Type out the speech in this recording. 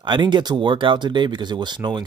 I didn't get to work out today because it was snowing.